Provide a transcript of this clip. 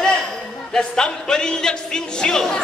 Que està en perill d'extinció.